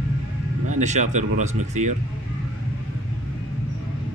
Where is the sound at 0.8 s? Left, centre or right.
Right.